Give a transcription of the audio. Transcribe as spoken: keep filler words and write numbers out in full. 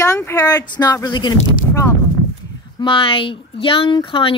Young parrot's not really gonna be a problem. My young conure.